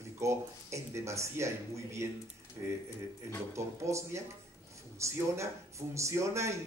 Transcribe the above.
Explicó en demasía y muy bien el doctor Pozniak. Funciona.